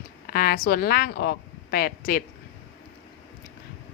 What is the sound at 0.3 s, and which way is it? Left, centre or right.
A woman's voice, left.